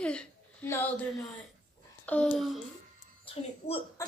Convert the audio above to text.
No, they're not. Oh. 20. What?